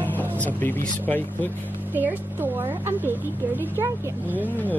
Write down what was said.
It's a baby Spike, look. There's Thor and baby bearded dragon. Yeah.